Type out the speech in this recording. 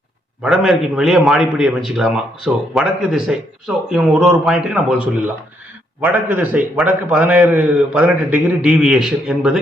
வடமேற்கின் வெளியே மாடிப்படி அமைச்சிக்கலாமா? ஸோ வடக்கு திசை. ஸோ இவங்க ஒரு ஒரு பாயிண்ட்டுக்கு நம்ம பதில் சொல்லிடலாம். வடக்கு திசை, வடக்கு 17 18 டிகிரி டீவியேஷன் என்பது.